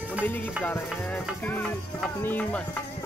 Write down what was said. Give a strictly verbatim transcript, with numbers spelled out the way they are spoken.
बुंदेली गीत गा रहे हैं, क्योंकि अपनी।